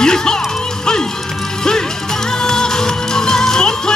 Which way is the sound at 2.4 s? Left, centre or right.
Centre.